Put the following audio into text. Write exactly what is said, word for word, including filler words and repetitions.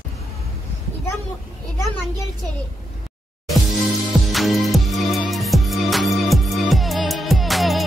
இதான் இதான் மஞ்சள் செடி.